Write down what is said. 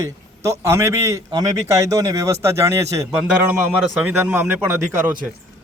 તો અમે બી કાયદો અને વ્યવસ્થા જાણીએ છીએ. બંધારણમાં, અમારા સંવિધાનમાં અમને પણ અધિકારો છે.